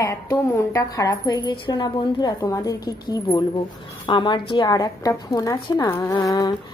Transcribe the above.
এত মনটা খারাপ হয়ে গিয়েছিল না বন্ধুরা, তোমাদেরকে কি বলবো। আমার যে আর একটা ফোন আছে না,